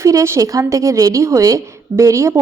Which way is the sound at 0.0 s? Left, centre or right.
Right.